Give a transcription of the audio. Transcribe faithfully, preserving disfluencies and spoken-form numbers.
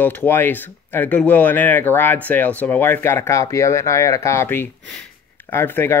twice, at a Goodwill and then at a garage sale. So my wife got a copy of it and I had a copy. I think I